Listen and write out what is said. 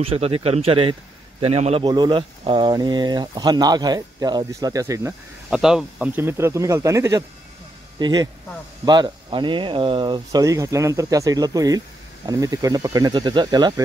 शकतात हे कर्मचारी आहेत, त्यांनी आम्हाला बोलवलं आणि हा नाग आहे त्या दिसला त्या साईडनं. आता आमचे मित्र तुम्ही घालता नाही त्याच्यात ते हे बार आणि सळी घातल्यानंतर त्या साईडला तो येईल आणि मी तिकडनं पकडण्याचा त्याला.